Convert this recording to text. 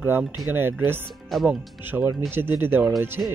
গ্রাম, ঠিকানা, অ্যাড্রেস এবং সবার নিচে যেটি দেওয়া রয়েছে।